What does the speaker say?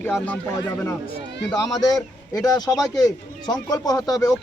আর নাম পাওয়া যাবে না। কিন্তু আমাদের এটা সবাইকে সংকল্প হতে হবে।